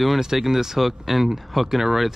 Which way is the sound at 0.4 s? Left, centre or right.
Centre.